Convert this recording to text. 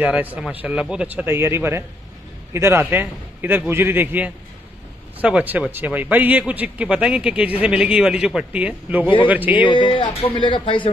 जा रहा है इससे माशाल्लाह, बहुत अच्छा तैयारी पर है। इधर आते हैं, इधर गुजरी देखिए, सब अच्छे बच्चे हैं भाई। भाई ये कुछ बताएंगे कि केजी से मिलेगी ये वाली जो पट्टी है, लोगों को अगर चाहिए हो तो? आपको मिलेगा।